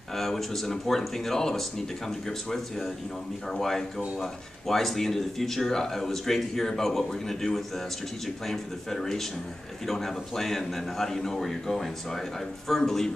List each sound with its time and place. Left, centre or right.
0.1 s speech: centre